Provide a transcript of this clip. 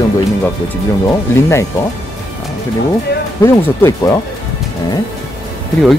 정도 있는 것 같고요. 지금 이 정도 린나이 거. 그리고 회전구석 또 있고요. 네. 그리고 여기.